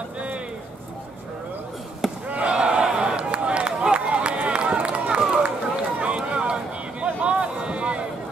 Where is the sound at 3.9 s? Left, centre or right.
Right.